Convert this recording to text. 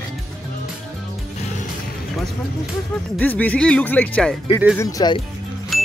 This basically looks like chai. It isn't chai.